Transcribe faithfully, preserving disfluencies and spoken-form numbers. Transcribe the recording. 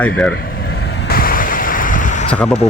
Driver. Saka pa po.